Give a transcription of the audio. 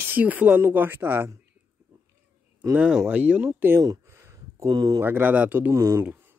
Se o fulano não gostar? Não, aí eu não tenho como agradar todo mundo.